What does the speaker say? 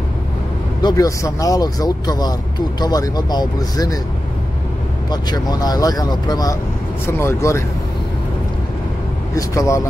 Dobio sam nalog za utovar, tu tovarim odmah u blizini, pa ćemo lagano prema Crnoj Gori. Istovar.